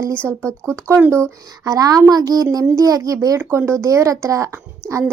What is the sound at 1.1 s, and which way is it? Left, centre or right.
A woman's voice, right.